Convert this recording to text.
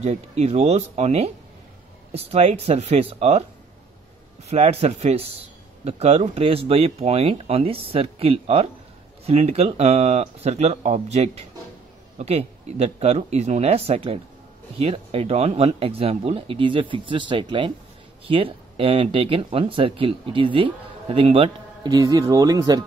It rolls on a straight surface or flat surface. The curve traced by a point on the circle or cylindrical circular object. Okay, that curve is known as cycloid. Here I drawn one example. It is a fixed straight line. Here taken one circle. It is the nothing but it is the rolling circle.